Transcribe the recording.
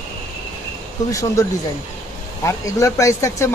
খুবই সুন্দর ডিজাইন। আর এগুলোর প্রাইস থাকছে।